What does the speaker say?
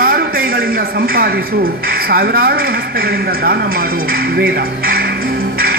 ಕೈಗಳಿಂದ ಸಂಪಾದಿಸು, ಸಾವಿರಾರು ಹಸ್ತಗಳಿಂದ ದಾನ ಮಾಡು. ವೇದ.